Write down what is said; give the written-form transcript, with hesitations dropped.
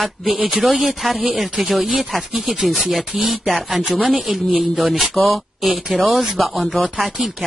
به اجرای طرح ارتجاعی تفکیک جنسیتی در انجمن علمی این دانشگاه اعتراض و آن را تعطیل کرد.